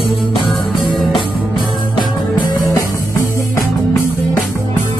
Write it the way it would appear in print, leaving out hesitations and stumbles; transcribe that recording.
(no speech)